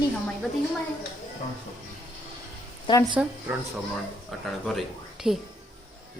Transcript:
હમાય બધી હમાય. 300. 300. 300 મણ અટાણે ભરી. ઠીક.